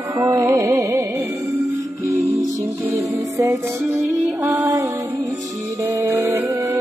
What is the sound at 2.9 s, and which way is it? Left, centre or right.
Music, right.